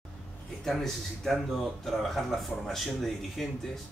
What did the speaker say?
Están necesitando trabajar la formación de dirigentes.